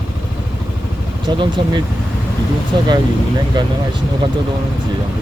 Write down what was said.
자동차 및 이동차가 운행 가능한 신호가 들어오는지.